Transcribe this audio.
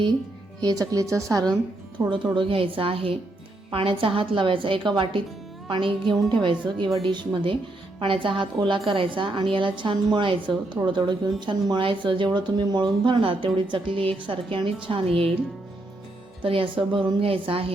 हे चकलीचं सारण थोडं थोडं घ्यायचं आहे. पाण्याचा हात लावायचा, एका वाटीत पाणी घेऊन ठेवायचं किंवा डिशमध्ये पाण्याचा हात ओला करायचा आणि याला छान मळायचं. थोडं थोडं घेऊन छान मळायचं. जेवढं तुम्ही मळून भरणार तेवढी चकली एकसारखी आणि छान येईल. तर हे असं भरून घ्यायचं आहे.